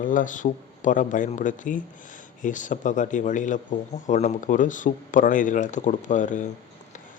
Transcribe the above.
நல்லா சூப்பராக பயன்படுத்தி ஏசப்பா காட்டிய வழியில் போவோம். அவர் நமக்கு ஒரு சூப்பரான எதிர்காலத்தை கொடுப்பாரு.